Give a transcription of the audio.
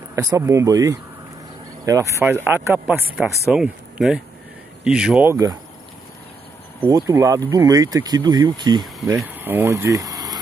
Essa bomba aí, ela faz a capacitação, né? E joga o outro lado do leito aqui do rio aqui, né? Onde